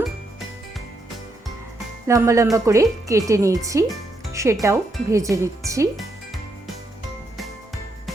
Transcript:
লম্বা লম্বা করে কেটে নিয়েছি, সেটাও ভেজে নিচ্ছি।